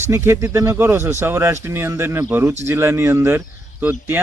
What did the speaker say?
ની ખેતી તમે કરો છો સૌરાષ્ટ્રની અંદર ને ભરૂચ જિલ્લાની અંદર, તો ત્યાં.